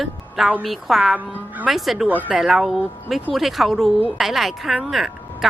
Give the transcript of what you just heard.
เรามีความไม่สะดวกแต่เราไม่พูดให้เขารู้หลาย ๆ ครั้งอ่ะ